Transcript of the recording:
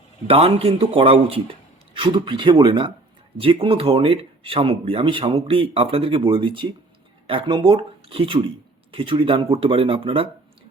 দান কিন্তু করা উচিত, শুধু পিঠে বলে না, যে কোনো ধরনের সামগ্রী। আমি সামগ্রী আপনাদেরকে বলে দিচ্ছি। 1 নম্বর খিচুড়ি, খিচুড়ি দান করতে পারেন আপনারা।